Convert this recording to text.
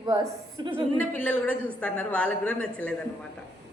Boss. చిన్న పిల్లలు కూడా చూస్తున్నారు, వాళ్ళకు కూడా నచ్చలేదు అనమాట.